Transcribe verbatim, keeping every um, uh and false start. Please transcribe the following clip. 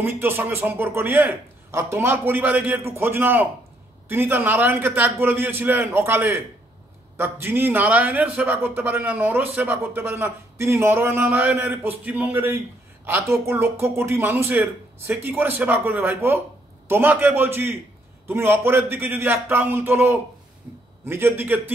সৌমিত্রর সঙ্গে সম্পর্ক নিয়ে। আর তোমার পরিবারে গিয়ে একটু খোঁজ নাও, তিনি তার নারায়ণকে ত্যাগ করে দিয়েছিলেন অকালে। তা যিনি নারায়ণের সেবা করতে পারেন না, নরর সেবা করতে পারে না, তিনি নরনারায়ণের পশ্চিমবঙ্গের এই এত লক্ষ কোটি মানুষের সে কি করে সেবা করবে ভাইপো? তোমাকে বলছি, তুমি অপরের দিকে যদি একটা আঙুল তোলো, নিজের দিকে।